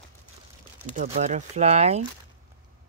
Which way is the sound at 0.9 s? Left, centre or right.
Right.